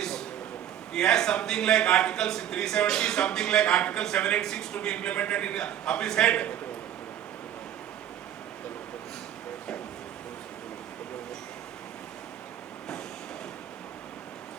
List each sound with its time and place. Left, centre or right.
0.9 s a man's voice: centre